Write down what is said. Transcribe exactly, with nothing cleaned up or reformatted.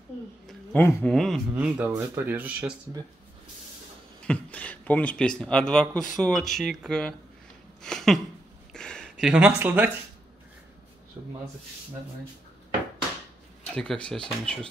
Угу, угу, давай порежу сейчас тебе. Помнишь песню? А два кусочка. Тебе масло дать? Чтобы мазать. Давай. Ты как себя самочувствуешь?